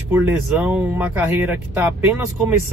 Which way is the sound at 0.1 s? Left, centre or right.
Centre.